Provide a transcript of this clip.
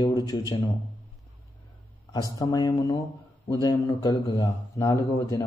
దేవుడు చూచెను. అస్తమయమును ఉదయమును కలుగగా నాలుగవ దినం.